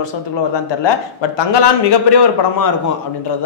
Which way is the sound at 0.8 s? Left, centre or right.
Left.